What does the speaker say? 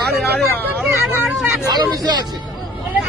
আরো নিচে আছে।